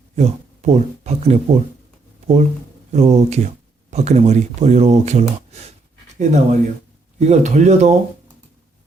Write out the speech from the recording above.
요 볼, 박근혜 볼, 볼 이렇게요. 박근혜 머리, 볼 이렇게 올라와. 된단 말이에요. 이걸 돌려도.